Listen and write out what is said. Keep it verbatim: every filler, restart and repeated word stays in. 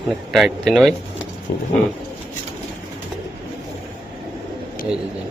অনেক টাইট, তাই না ভাই? হুম। এই যে।